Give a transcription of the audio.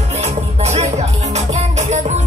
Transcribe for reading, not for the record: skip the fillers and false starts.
Nibariki nigande.